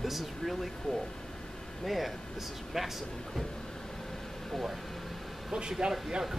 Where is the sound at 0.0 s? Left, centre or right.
Centre.